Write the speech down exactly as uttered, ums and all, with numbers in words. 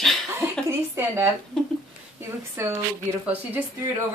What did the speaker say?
Can you stand up? You look so beautiful. She just threw it over.